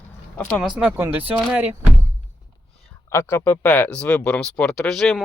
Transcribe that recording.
Авто у нас на кондиціонері. АКПП з вибором спорт режиму.